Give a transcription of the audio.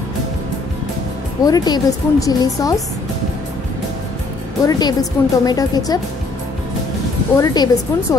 1 table spoon chilli sauce, 1 table spoon tomato ketchup, 1 table spoon soya.